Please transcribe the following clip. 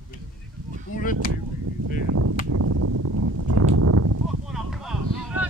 Uleti.